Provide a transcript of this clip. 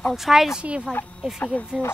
I'll try to see if he can finish.